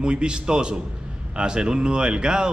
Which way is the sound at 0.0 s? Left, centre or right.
Right.